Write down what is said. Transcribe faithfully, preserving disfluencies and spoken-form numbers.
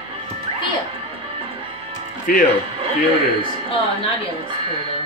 Fio. Fio. Fio it is. Oh, Nadia looks cool though.